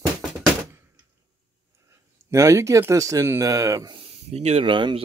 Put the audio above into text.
Now you get this in, you can get it on